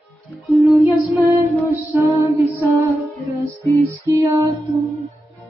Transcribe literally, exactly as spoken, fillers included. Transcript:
Λουριασμένος σαν της άντρας τη σκιά του.